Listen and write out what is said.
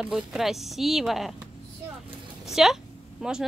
Будет красивая. Все? Все? Можно.